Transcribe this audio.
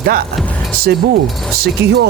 Cebu, Siquijor.